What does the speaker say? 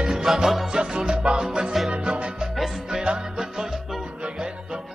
La noche azul bajo el cielo, esperando estoy tu regreso.